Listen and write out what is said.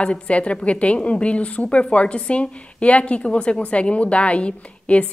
Etc, porque tem um brilho super forte sim, e é aqui que você consegue mudar aí esse